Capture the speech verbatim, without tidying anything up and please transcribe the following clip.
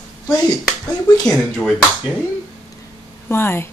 Wait, wait, we can't enjoy this game. Why?